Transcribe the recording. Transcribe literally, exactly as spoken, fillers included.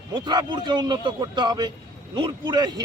মথুরাপুরকে উন্নত করতে হবে, নূরপুরে।